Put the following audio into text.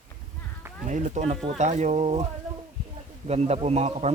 May luto na po tayo. Ganda po mga kaparm.